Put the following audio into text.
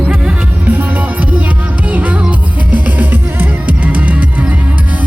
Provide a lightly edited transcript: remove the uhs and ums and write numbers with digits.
มาบอกสัญญาให้เฮา